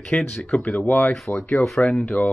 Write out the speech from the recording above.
Kids, it could be the wife or a girlfriend or